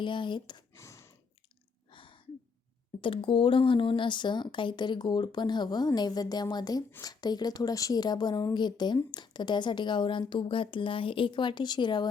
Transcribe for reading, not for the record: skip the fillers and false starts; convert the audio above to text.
आहेत. तर गोड म्हणून असं काहीतरी गोड पण हवं नैवेद्यामध्ये. तर इकडे थोडा शिरा बनवून घेते. तर त्यासाठी गावरान तूप घातलं आहे. एक वाटी शिरा.